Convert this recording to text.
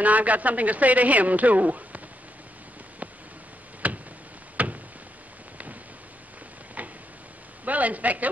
And I've got something to say to him, too. Well, Inspector,